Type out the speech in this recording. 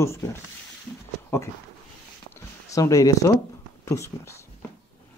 Two squares. Okay, sum the areas of two squares.